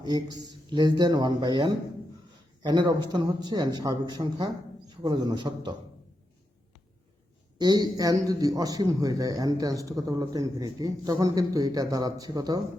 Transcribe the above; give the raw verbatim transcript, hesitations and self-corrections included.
X less than one by n। এনের অবস্থান হচ্ছে এন স্বাভাবিক সংখ্যা সকলের জন্য সত্য। এই এন যদি অসীম হয়ে যায়, N tends to কত বলতো? ইনফিনিটি। তখন কিন্তু এটা দাঁড়াচ্ছে কত?